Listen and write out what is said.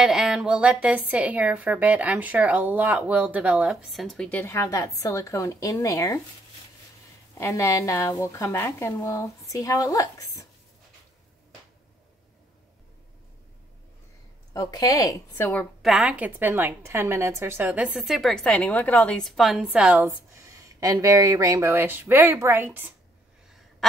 And we'll let this sit here for a bit. I'm sure a lot will develop since we did have that silicone in there. And then we'll come back and we'll see how it looks. Okay, so we're back. It's been like 10 minutes or so. This is super exciting. Look at all these fun cells and very rainbowish, very bright.